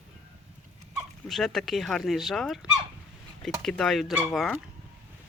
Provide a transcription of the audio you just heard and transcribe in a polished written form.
Вже такий гарний жар. Підкидаю дрова.